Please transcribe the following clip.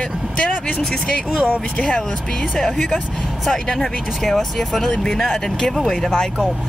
Det, der ligesom skal ske, udover at vi skal herud og spise og hygge os, så i den her video skal jeg også lige have fundet en vinder af den giveaway, der var i går.